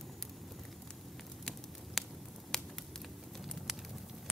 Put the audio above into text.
(no speech)